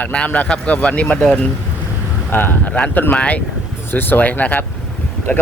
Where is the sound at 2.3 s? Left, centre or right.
Left.